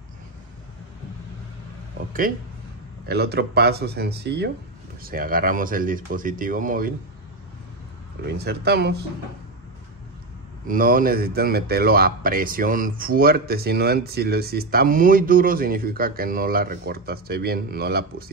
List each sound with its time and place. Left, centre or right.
3.1 s speech: right
8.3 s speech: right
10.7 s speech: right